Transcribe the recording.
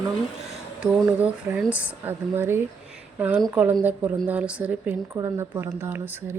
தோணுதோ ஃப்ரெண்ட்ஸ், அது மாதிரி ஆண் குழந்த பிறந்தாலும் சரி, பெண் குழந்த பிறந்தாலும் சரி.